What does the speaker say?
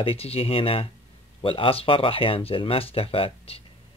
هذه تجي هنا والأصفر راح ينزل، ما استفدت.